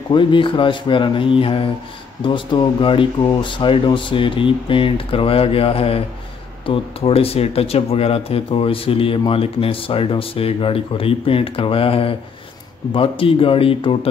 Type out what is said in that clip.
कोई भी खराश वगैरह नहीं है। दोस्तों, गाड़ी को साइडों से रीपेंट करवाया गया है, तो थोड़े से टचअप वगैरह थे तो इसीलिए मालिक ने साइडों से गाड़ी को रीपेंट करवाया है। बाकी गाड़ी टोटल।